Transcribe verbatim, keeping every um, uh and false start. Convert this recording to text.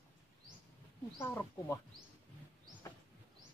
Sarap ko ma.